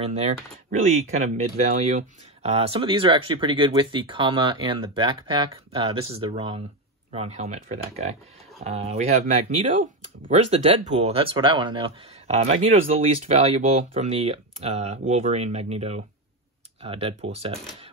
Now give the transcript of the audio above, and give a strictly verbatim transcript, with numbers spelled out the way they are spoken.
In there. Really kind of mid-value. Uh, some of these are actually pretty good with the comma and the backpack. Uh, this is the wrong, wrong helmet for that guy. Uh, we have Magneto. Where's the Deadpool? That's what I wanna know. Uh, Magneto's the least valuable from the uh, Wolverine Magneto uh, Deadpool set.